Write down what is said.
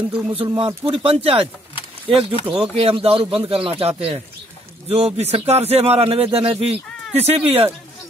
हिंदू मुसलमान पूरी पंचायत एकजुट होके हम दारू बंद करना चाहते हैं। जो भी सरकार से हमारा निवेदन है भी किसी भी।